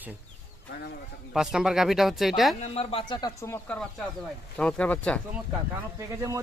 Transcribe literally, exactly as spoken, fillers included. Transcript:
পাঁচ নাম্বার গাভীটা হচ্ছে এটা। পাঁচ নাম্বার বাচ্চাটা চমৎকার বাচ্চা আছে ভাই। চমৎকার বাচ্চা। চমৎকার, কারণ প্যাকেজের মধ্যে।